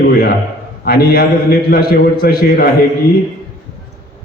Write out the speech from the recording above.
घेऊया. आणि या गझलेतला शेवटचा शेर आहे की.